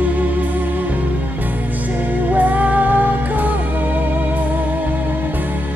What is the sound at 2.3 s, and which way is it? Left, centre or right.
Music, right.